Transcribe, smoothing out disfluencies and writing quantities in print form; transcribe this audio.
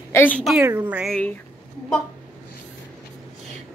Excuse me.